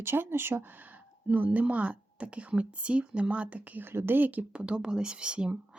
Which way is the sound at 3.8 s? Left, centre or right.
Right.